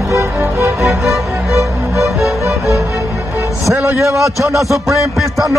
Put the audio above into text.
Se lo lleva Chona Supreme, pista.